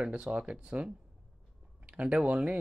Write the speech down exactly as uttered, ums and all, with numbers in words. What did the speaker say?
రెండు సాకెట్స్, అంటే ఓన్లీ.